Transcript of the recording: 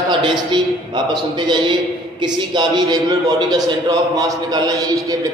था डेंसिटी। वापस सुनते जाइए, किसी का भी रेगुलर बॉडी का centre of mass निकालना, यही स्टेप।